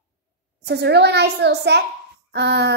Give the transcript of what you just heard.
So it's a really nice little set.